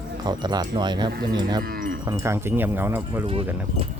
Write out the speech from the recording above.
เข้าตลาดหน่อยนะครับวันนี้นะครับ ค่อนข้างจะเงียบเหงานะครับมารู้กันนะครับ